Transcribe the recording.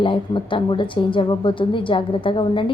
Life మొత్తం కూడా change అవ్వబోతుంది. జాగ్రత్తగా ఉండండి.